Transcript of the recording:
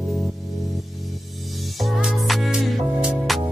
(no speech)